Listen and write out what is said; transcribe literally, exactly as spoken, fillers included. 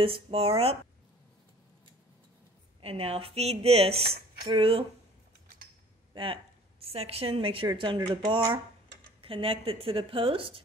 This bar up, and now feed this through that section. Make sure it's under the bar. Connect it to the post.